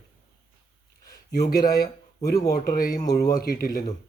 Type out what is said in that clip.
യോഗ്യരായ ഒരു വോട്ടറെയും ഒഴിവാക്കിയിട്ടില്ലെന്നും.